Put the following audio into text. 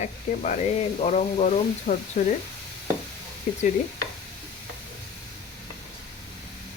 একেবারে গরম গরম ঝরঝরে খিচুড়ি।